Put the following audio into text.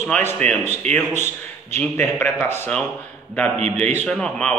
Nós temos erros de interpretação da Bíblia. Isso é normal.